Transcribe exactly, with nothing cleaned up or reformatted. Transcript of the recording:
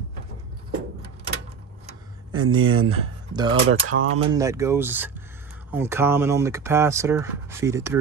And then the other common that goes on common on the capacitor, feed it through.